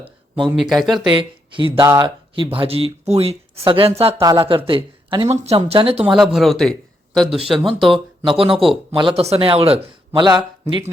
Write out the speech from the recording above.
मग मी काय करते, ही डाळ, ही भाजी, पोळी सगळ्यांचा काला करते आणि मग चमच्याने तुम्हाला भरवते. तर दुष्यंत म्हणतो, नको नको, मला तसं नाही आवडत, मला नीट.